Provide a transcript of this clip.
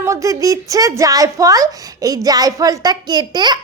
মধ্যে দিচ্ছে জায়ফল। এই জায়ফলটা কেটে।